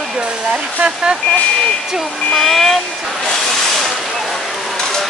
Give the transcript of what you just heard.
Dolar. Cuman.